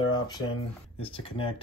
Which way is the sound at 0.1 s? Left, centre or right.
Centre.